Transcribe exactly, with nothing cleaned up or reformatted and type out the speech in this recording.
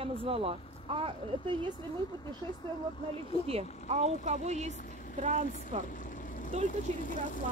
Назвала. А это если мы путешествуем вот налегке. А у кого есть транспорт? Только через Ярославль.